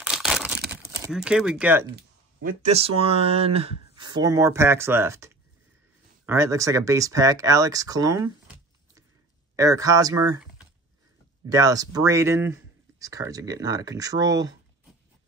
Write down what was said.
Okay, we got, with this one, 4 more packs left. All right, looks like a base pack. Alex Colome, Eric Hosmer, Dallas Braden. These cards are getting out of control.